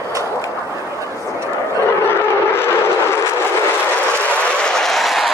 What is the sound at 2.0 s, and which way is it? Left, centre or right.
Vehicle, left.